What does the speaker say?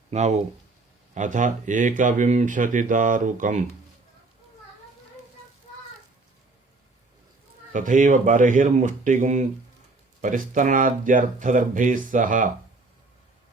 ನಾವು ಅಥ ಏಕವಿಂಶತಿದಾರುಕಂ. ತಥೈವ ಬರ್ಹಿರ್ಮುಷ್ಟಿಗುಂ ಪರಿಸ್ತರಣಾದ್ಯರ್ಥದರ್ಭೈಃ ಸಹ.